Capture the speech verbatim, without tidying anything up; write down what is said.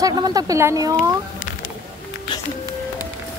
Check naman tagpila niyo.